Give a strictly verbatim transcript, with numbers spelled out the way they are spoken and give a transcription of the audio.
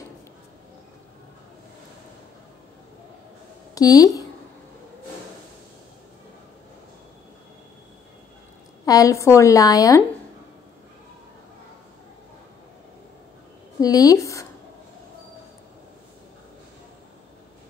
Key, L for lion, leaf.